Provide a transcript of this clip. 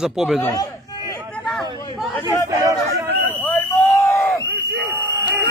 Za pobedu.